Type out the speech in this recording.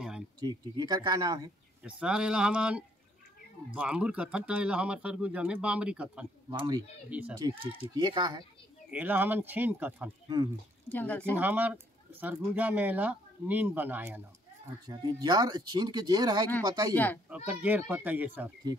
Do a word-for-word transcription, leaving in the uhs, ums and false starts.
ठीक ठीक। एकर का नाम है? सर एला हमन बाम्बूर कथन, तो एला हमर सरगुजा में बामरी कथन। बामरी। जी सर। ठीक ठीक ठीक। ये का है? एला हमन छीन कथन। हम्म हम्म। लेकिन हमार सरगुजा में एला नींद बनाया ना। अच्छा, तो जर छीन के जेर है कि पता ही है? ओकर जेर पता ही है सर। ठीक।